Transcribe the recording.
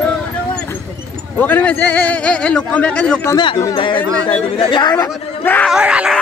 ඕකනේ මේ ඒ ඒ ඒ ලොක්කම්බයක් ඇති ලොක්කම්බයක්. දුමින්දා දුමින්දා දුමින්දා.